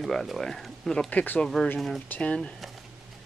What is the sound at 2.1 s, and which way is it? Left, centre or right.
Speech, left.